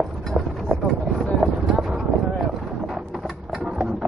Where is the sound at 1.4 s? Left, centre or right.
Centre.